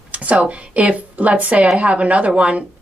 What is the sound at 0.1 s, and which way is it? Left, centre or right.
A woman's voice, right.